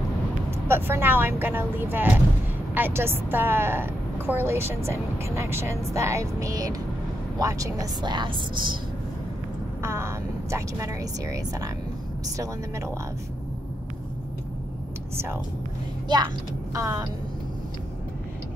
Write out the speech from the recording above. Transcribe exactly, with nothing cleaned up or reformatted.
But for now, I'm gonna leave it at just the correlations and connections that I've made watching this last um, documentary series that I'm still in the middle of. So, yeah. Um,